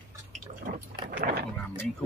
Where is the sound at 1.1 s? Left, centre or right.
Right.